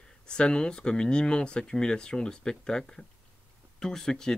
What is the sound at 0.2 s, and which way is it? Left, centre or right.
Speech, centre.